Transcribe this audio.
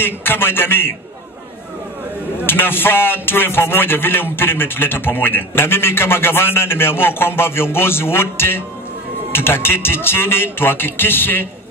Kama jamii tunafaa tuwe pamoja vile mpira imetuleta pamoja. Na mimi kama gavana nimeamua kwamba viongozi wote tutaketi chini tuhakikishe.